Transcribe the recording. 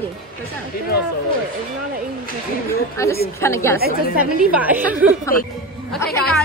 Percent. 3 out of 4. It's not an 80%. I just kind of guessed. It's a 75. Okay, guys.